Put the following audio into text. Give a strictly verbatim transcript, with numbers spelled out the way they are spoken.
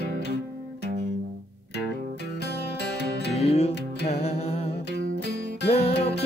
You have now.